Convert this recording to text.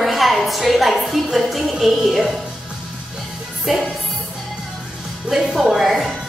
Head, straight legs, keep lifting. 8, 6, lift 4,